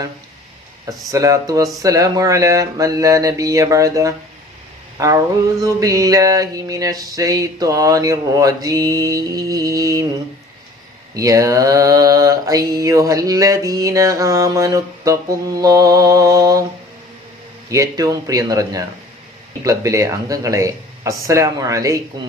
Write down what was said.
അസ്സലാത്തു വസ്സലാമു അലാ മൻ ലാ നബിയ ബഅദ. അഊദു ബില്ലാഹി മിനശ് ശൈത്വാനിർ റജീം. യാ അയ്യുഹല്ലദീന ആമനു തഖുല്ലാഹ്. ഏറ്റവും പ്രിയം നിറഞ്ഞ ക്ലബിലെ അംഗങ്ങളെ, അസ്സലാമു അലൈക്കും.